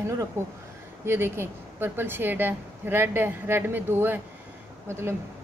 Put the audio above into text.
रखो। ये देखें पर्पल शेड है, रेड है, रेड में दो है मतलब।